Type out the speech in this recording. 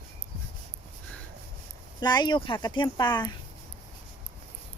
หลายอยู่ค่ะกระเทียมป่า